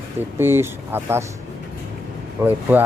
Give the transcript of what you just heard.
tipis, atas lebar.